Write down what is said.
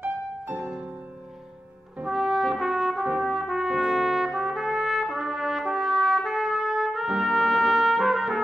(no speech)